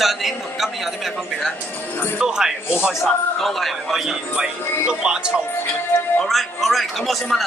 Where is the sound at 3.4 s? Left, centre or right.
Centre.